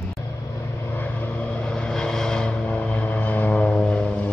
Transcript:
(no speech)